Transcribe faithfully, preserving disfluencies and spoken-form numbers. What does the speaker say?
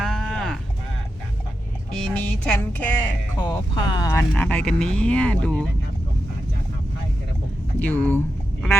ปีนี้ฉันแค่ขอผ่านอะไรกันเนี่ยดู อยู่ใกล้